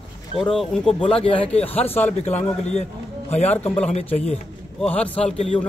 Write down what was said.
और उनको बोला गया है कि हर साल विकलांगों के लिए 1000 कंबल हमें चाहिए और हर साल के लिए।